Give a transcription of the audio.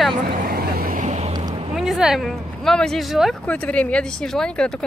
Мы не знаем, мама здесь жила какое-то время, я здесь не жила никогда, только.